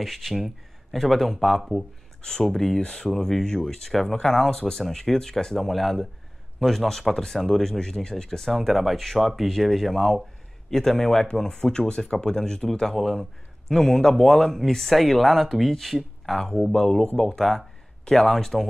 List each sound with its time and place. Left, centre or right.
0.0 s speech: centre
2.4 s speech: centre
8.5 s speech: centre
10.7 s speech: centre
13.7 s speech: centre
16.3 s speech: centre